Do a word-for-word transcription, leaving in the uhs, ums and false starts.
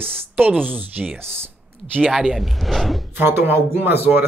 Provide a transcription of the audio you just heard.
Todos os dias, diariamente. Faltam algumas horas.